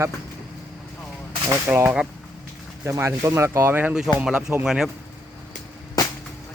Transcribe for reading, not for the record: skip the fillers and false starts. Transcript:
ครับ มะละกอครับ จะมาถึงต้นมะละกอไหมท่านผู้ชมมารับชมกันครับ